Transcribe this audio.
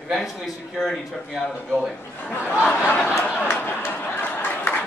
Eventually, security took me out of the building.